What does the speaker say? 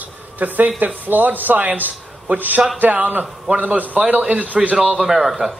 To think that flawed science would shut down one of the most vital industries in all of America.